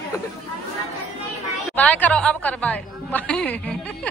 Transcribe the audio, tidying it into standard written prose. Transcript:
Bye करो, अब कर बाय बाय।